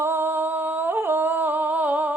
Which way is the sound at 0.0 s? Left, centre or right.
Right.